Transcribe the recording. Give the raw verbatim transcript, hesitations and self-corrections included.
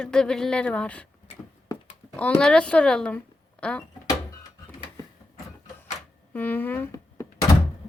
Şurada birileri var. Onlara soralım. Aa. Hı hı.